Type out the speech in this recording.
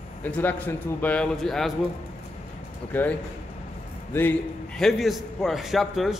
Introduction to biology as well. Okay. The heaviest chapters.